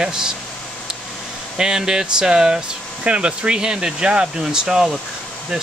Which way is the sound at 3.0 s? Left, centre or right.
Right.